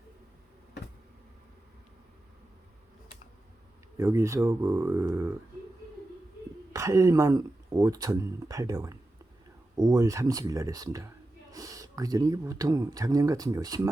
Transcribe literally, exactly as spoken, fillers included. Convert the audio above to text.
여기서 그 팔만 오천팔백 원 오월 삼십일 날 했습니다. 그전에 이게 보통 작년 같은 경우 십만